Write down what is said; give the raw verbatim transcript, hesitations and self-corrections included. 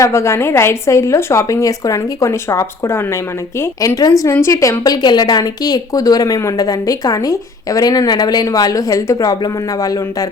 అవ్వగానే right side లో shopping చేసుకోవడానికి కొన్ని షాప్స్ కూడా ఉన్నాయి మనకి. ఎంట్రన్స్ నుంచి టెంపుల్ కి వెళ్ళడానికి ఎక్కువ దూరం ఏమి ఉండదండి. కానీ ఎవరైనా నడవలేని వాళ్ళు, హెల్త్ ప్రాబ్లం ఉన్న వాళ్ళు ఉంటారు.